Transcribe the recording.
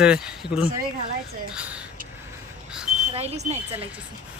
इकडून. सगळे घालायचं. राहिलीच नाही चालायची.